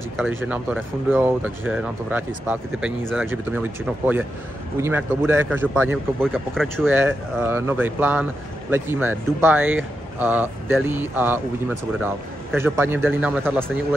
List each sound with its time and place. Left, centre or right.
0.4 s speech: centre